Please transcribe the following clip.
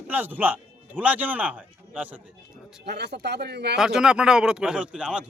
Plus ধুলা ধুলা যেন না হয় রাস্তাতে। তার জন্য আপনারা অবরোধ করেছেন। অবরোধ করে আমার।